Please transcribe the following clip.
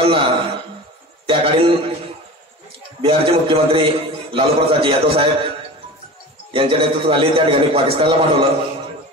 त्याकालीन बिहारचे मुख्यमंत्री लालू प्रसाद यादव साहेब यांच्या नेतृत्वाखाली त्या ठिकाणी पाकिस्तानला पाठवलं.